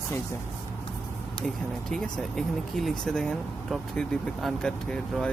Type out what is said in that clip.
এই যে এখানে, ঠিক আছে, এখানে কি লিখছে দেখেন, top 3 defect uncut thread.